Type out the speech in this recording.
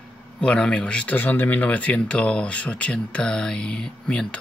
Bueno, amigos, estos son de 1980 y miento.